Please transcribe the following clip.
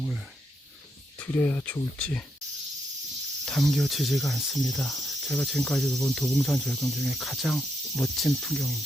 드려야 좋을지 담겨지지가 않습니다. 제가 지금까지 본 도봉산 절경 중에 가장 멋진 풍경입니다.